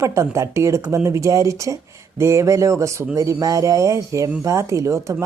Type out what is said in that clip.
പെട്ടെന്ന് തട്ടിയെടുക്കുമെന്ന് വിചാരിച്ച് ദേവലോക സുന്ദരിമാരായ രംഭ, തിലോത്തമ,